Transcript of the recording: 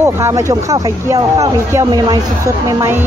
พามาชมข้าวไข่เจียว ข้าวไข่เจียวใหม่ๆ สดๆ ใหม่